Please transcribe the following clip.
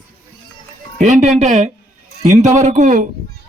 ఏంటంటే ఇంతవరకు